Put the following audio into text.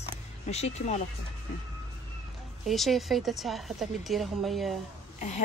ماشي كيما الآخر. هي شي الفايدة تاع هذا اللي ديرة هما.